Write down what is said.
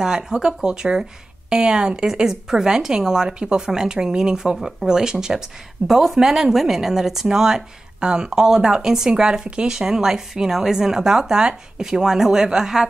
That hookup culture and is preventing a lot of people from entering meaningful relationships, both men and women, and that it's not all about instant gratification. Life, you know, isn't about that. If you want to live a happy